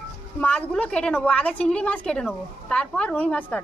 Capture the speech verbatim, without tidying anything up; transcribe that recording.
মাছগুলো কেটে নেবো, আগে চিংড়ি মাছ কেটে নেবো, তারপর রুই মাছ কাটবো।